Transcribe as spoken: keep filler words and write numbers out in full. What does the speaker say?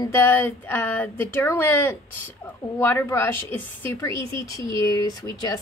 The, uh, the Derwent water brush is super easy to use. We just